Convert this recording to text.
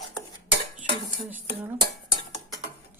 Şöyle karıştıralım.